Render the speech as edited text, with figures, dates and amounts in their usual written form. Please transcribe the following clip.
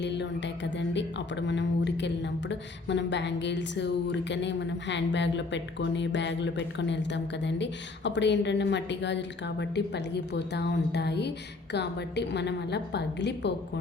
పెళ్ళిళ్ళు ఉంటాయి కదండి. అప్పుడు మనం ఊరికి వెళ్ళినప్పుడు మనం బ్యాంగిల్స్ ఊరికనే మనం హ్యాండ్ బ్యాగ్లో పెట్టుకొని బ్యాగ్లో పెట్టుకొని వెళ్తాం కదండి. అప్పుడు ఏంటంటే మట్టి గాజులు కాబట్టి పలిగిపోతూ ఉంటాయి. కాబట్టి మనం అలా పగిలిపోకుండా.